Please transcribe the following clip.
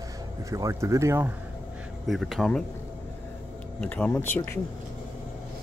If you like the video, leave a comment in the comment section.